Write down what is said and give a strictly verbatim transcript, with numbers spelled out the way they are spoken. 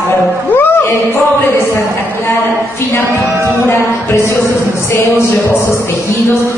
El cobre de Santa Clara, fina pintura, preciosos museos, rebozos tejidos.